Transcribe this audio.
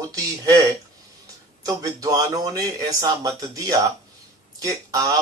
होती है, तो विद्वानों ने ऐसा मत दिया कि आप।